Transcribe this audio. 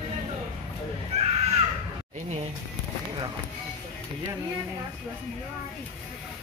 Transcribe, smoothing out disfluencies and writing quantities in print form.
Ini berapa? Iya, 329.